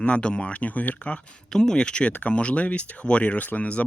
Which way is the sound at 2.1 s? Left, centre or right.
Left.